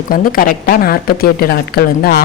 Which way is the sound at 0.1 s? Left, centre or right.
Left.